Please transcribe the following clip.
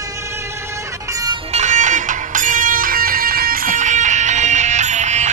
(no speech)